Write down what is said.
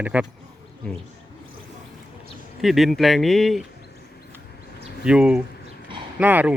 นะครับ ที่ดินแปลงนี้ อยู่ หน้าโรง